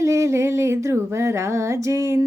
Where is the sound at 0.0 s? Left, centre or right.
Right.